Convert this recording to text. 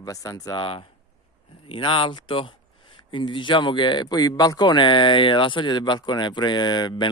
Abbastanza in alto, quindi diciamo che poi il balcone, la soglia del balcone è pure ben.